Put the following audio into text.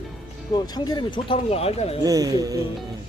그 참기름이 좋다는 걸 알잖아요. 예.